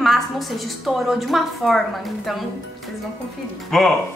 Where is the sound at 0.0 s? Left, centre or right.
Centre.